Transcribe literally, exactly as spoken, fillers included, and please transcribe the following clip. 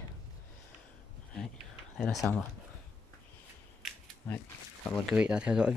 Đấy, thế là xong rồi. Đấy, cảm ơn quý vị đã theo dõi.